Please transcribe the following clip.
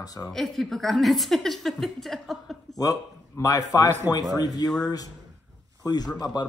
So if people commented, but they don't. Well, my 5.3 viewers, please rip my butt.